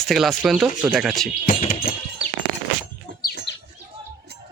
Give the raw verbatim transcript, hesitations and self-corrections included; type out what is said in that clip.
থেকে লাস্ট পর্যন্ত তো দেখাচ্ছি।